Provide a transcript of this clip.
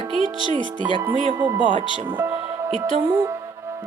Такий чистий, як ми його бачимо. І тому.